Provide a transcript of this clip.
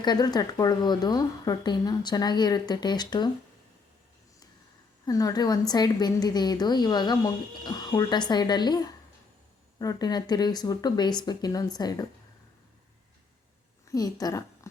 ಬೇಕಾದರೂ ತಟ್ಕೊಳ್ಬೋದು ರೊಟ್ಟಿನ, ಚೆನ್ನಾಗಿರುತ್ತೆ ಟೇಸ್ಟು. ನೋಡಿರಿ, ಒಂದು ಸೈಡ್ ಬೆಂದಿದೆ ಇದು. ಇವಾಗ ಉಲ್ಟಾ ಸೈಡಲ್ಲಿ ರೊಟ್ಟಿನ ತಿರುಗಿಸ್ಬಿಟ್ಟು ಬೇಯಿಸ್ಬೇಕು ಇನ್ನೊಂದು ಸೈಡು ಈ ಥರ.